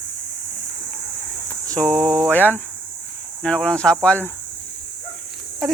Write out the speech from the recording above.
So ayan, inano ko ng sapal. At